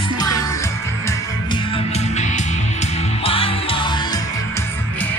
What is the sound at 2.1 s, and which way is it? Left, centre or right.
Music, left.